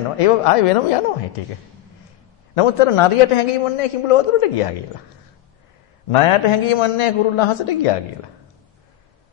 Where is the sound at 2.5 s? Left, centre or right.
Left.